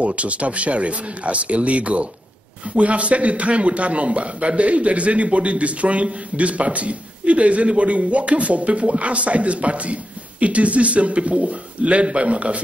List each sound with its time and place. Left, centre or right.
0.0 s speech: right